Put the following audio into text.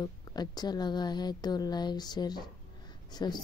अच्छा लगा है तो like, share, subscribe.